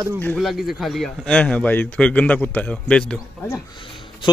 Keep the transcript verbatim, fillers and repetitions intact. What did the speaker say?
भूख लगी से खा लिया। ए है भाई, फिर गंदा कुत्ता है, बेच दो।